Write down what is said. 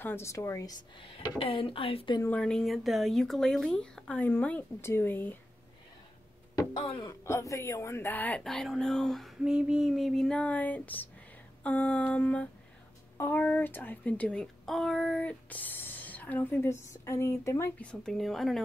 Tons of stories. And I've been learning the ukulele. I might do a video on that. I don't know. Maybe, maybe not. Art. I've been doing art. I don't think there's any, there might be something new. I don't know.